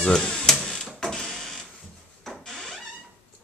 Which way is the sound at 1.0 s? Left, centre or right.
Centre.